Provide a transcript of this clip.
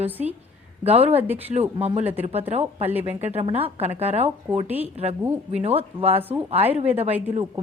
జోషి, గౌరవ అధ్యక్షులు మమ్ముల తిరుపతిరావు, పల్లి వెంకటరమణ, కనకారావు, కోటి, రఘు, వినోద్, వాసు, ఆయుర్వేద వైద్యులు.